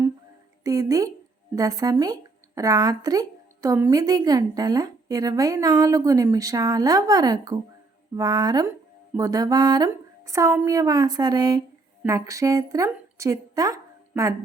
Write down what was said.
తిథి దశమి రాత్రి 9:24 వరకు. వారం బుధవారం, సౌమ్యవాసరే. నక్షత్రం చిత్త.